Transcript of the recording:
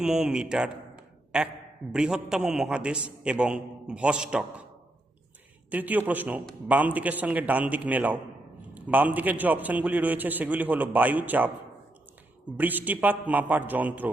Anemometer, এক বৃহত্তম মহাদেশ এবং ভস্টক। তৃতীয় প্রশ্ন, বাম দিকের সঙ্গে ডান দিক মেলাও। বাম দিকের যে অপশানগুলি রয়েছে সেগুলি হলো বায়ুচাপ, বৃষ্টিপাত মাপার যন্ত্র।